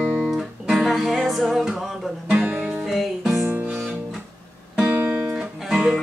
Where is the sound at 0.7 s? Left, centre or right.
Centre.